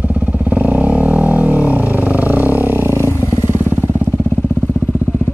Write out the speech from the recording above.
(no speech)